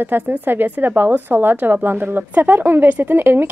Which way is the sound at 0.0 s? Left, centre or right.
Right.